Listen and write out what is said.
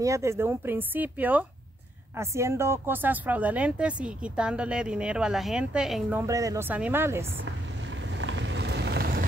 Desde un principio, haciendo cosas fraudulentas y quitándole dinero a la gente en nombre de los animales.